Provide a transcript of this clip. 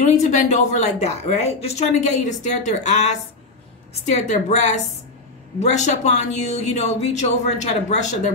You don't need to bend over like that, right? Just trying to get you to stare at their ass, stare at their breasts, brush up on you, you know, reach over and try to brush their